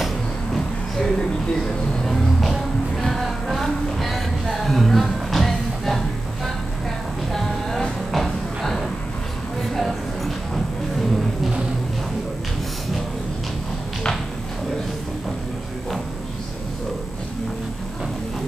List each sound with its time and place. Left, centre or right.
0.0 s music: centre